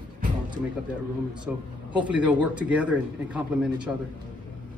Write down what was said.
To make up that room. And so hopefully they'll work together and complement each other.